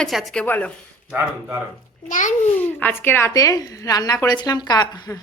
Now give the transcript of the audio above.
আজকে বলো? দারুণ দারুণ। আজকে রাতে রান্না করেছিলাম।